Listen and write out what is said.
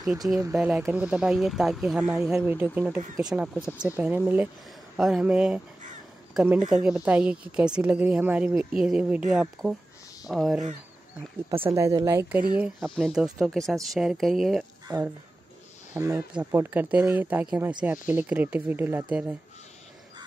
कीजिए, bell icon को दबाइए ताकि हमारी हर वीडियो की नोटिफिकेशन आपको सबसे पहले मिले। और हमें कमेंट करके बताइए कि कैसी लग रही है हमारी ये वीडियो आपको, और पसंद आए तो लाइक करिए, अपने दोस्तों के साथ शेयर करिए और हमें सपोर्ट करते रहिए ताकि हम ऐसे आपके लिए क्रिएटिव वीडियो लाते रहें।